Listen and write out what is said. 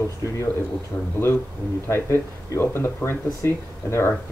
Studio, it will turn blue when you type it. You open the parenthesis, and there are